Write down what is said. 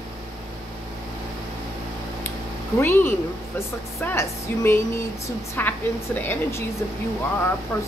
Green for success. You may need to tap into the energies if you are a person.